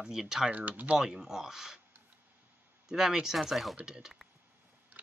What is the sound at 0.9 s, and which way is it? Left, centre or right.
Speech, centre.